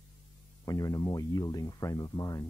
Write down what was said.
when you're in a more yielding frame of mind.